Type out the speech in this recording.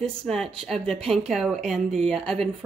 This much of the panko and the oven.